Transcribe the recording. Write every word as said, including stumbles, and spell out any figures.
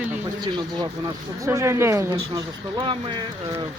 Постійно була вона з собою, Сожалею. Сидить вона за столами, е,